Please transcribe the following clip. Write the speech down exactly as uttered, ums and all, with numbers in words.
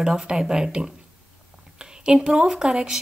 Of typewriting. In proof correction.